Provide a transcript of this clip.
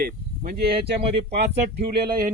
म्हणजे ह्याच्यामध्ये पाचट ठेवलेलं.